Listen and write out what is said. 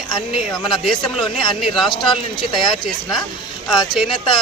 అన్ని మన దేశంలోని అన్ని రాష్ట్రాల నుంచి తయారు చేసిన చేనేత.